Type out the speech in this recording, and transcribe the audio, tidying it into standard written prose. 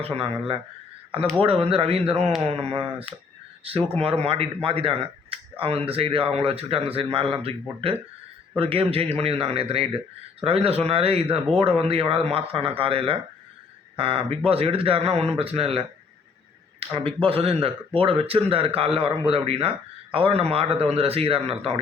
சொன்னாங்கல்ல, அந்த போர்டை வந்து ரவீந்தரும் நம்ம சிவகுமாரும் மாற்றிட்டாங்க. அவங்க இந்த சைடு அவங்கள வச்சுக்கிட்டு அந்த சைடு மேலெலாம் தூக்கி போட்டு ஒரு கேம் சேஞ்ச் பண்ணியிருந்தாங்க நேற்று நைட்டு. ஸோ ரவீந்தர் சொன்னார், இந்த போர்டை வந்து எவனாவது மாற்றினானா காலையில் பிக் பாஸ் எடுத்துட்டாருன்னா ஒன்றும் பிரச்சனை இல்லை. ஆனால் பிக் பாஸ் வந்து இந்த போர்டை வச்சுருந்தார் காலைல வரும்போது அப்படின்னா அவரும் நம்ம ஆட்டத்தை வந்து ரசிக்கிறாருன்னு அர்த்தம்.